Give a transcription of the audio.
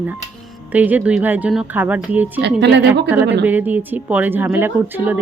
না। তো এই যে দুই ভাইয়ের জন্য খাবার দিয়েছি, কিন্তু এক থালাতে বেড়ে দিয়েছি, পরে ঝামেলা করছিল।